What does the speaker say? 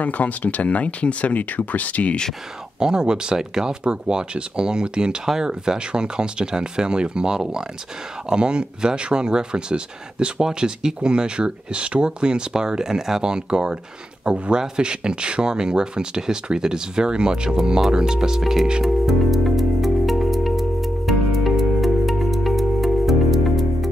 Constantin 1972 Prestige on our website, Govberg Watches, along with the entire Vacheron Constantin family of model lines. Among Vacheron references, this watch is equal measure historically inspired and avant-garde, a raffish and charming reference to history that is very much of a modern specification.